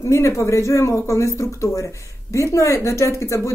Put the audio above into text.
Mi ne povređujemo okolne strukture. Bitno je da četkica bude